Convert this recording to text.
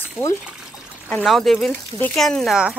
Full, and now they can.